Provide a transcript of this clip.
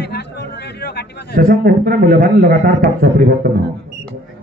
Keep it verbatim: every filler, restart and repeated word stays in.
ଶେଷ ମୁହୂର୍ତ୍ତରେ ମୂଲ୍ୟବାନ ଲଗାତାର ପକ୍ଷ ପରିବର୍ତ୍ତନ।